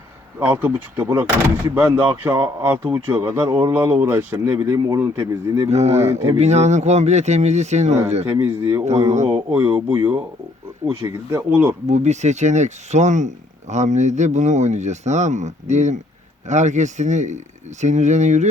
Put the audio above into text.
6.30'da bırakacağım işi. Ben de akşam 6.30'a kadar oralarla uğraşacağım. Ne bileyim onun temizliği, ne bileyim oyun Ha, o temizliği. binanın komple temizliği senin olacak. Temizliği, oyu, Tamam. oyu, buyu o şekilde olur. Bu bir seçenek. Son hamlede bunu oynayacağız, tamam mı? Diyelim herkes senin üzerine yürüyor.